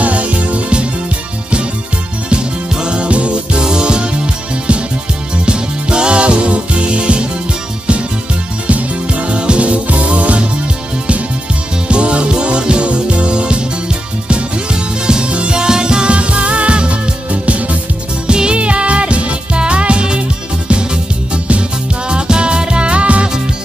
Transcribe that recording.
Mautun, mauki, maupun, urur nunu. Kanama, iarikai, babara.